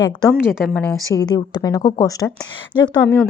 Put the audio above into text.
একদম যেতে মানে সিঁড়ি দিয়ে উঠতে পারি না, খুব কষ্ট হয়। যাই হোক, তো আমি।